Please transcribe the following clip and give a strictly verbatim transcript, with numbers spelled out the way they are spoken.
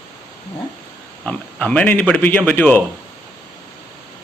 ഏ? അമ്മ- അമ്മേനെ ഇനി പഠിപ്പിക്കാൻ പറ്റുമോ?